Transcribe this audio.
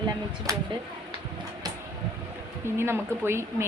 എല്ലാം വെച്ചിട്ടുണ്ട്. ഇനി നമുക്ക് പോയി.